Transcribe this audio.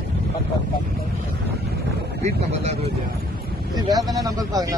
வீட்டு நம்பர்லாம் எதுவும் இல்லையா? இது வேற எதனா நம்பர் பாருங்க.